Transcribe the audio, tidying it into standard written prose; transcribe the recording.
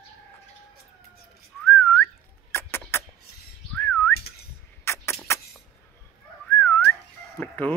مٹھو۔